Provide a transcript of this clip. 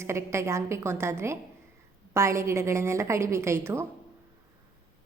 ಕರೆಕ್ಟಾಗಿ ಆಗಬೇಕು ಅಂತಾದರೆ ಬಾಳೆ ಗಿಡಗಳನ್ನೆಲ್ಲ ಕಡಿಬೇಕಾಯಿತು.